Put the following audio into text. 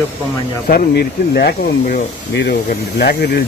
చెప్పుకోమని చెప్పాలి. సార్, మీరు ఇచ్చిన లేఖ, మీరు ఒక లేఖ రిలీజ్.